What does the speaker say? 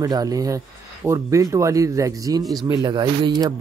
डाले हैं और बेल्ट वाली रैगजीन इसमें लगाई गई है।